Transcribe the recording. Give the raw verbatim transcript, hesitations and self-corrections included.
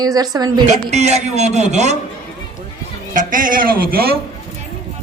News seven Bilagi. ಗಟ್ಟಿಯಾಗಿ ಓದುವುದು, ಕತೆ ಹೇಳುವುದು.